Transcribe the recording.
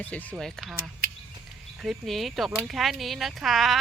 สวยๆค่ะ คลิปนี้จบลงแค่นี้นะคะ